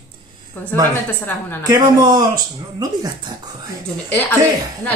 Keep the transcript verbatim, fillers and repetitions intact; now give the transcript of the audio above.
Pues seguramente serás una ¿Qué vamos...? No, no digas tacos. Yo, eh, a ¿Qué? Ver,